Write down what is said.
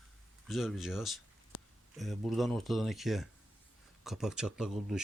Güzel bir cihaz. Buradan ortadan ikiye kapak çatlak olduğu